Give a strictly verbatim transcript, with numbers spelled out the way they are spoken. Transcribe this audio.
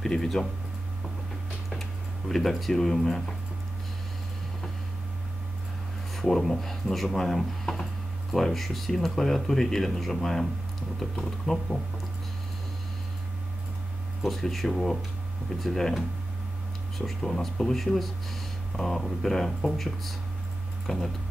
Переведем в редактируемую форму. Нажимаем клавишу C на клавиатуре или нажимаем вот эту вот кнопку, после чего выделяем все, что у нас получилось, а, выбираем Objects, Connect.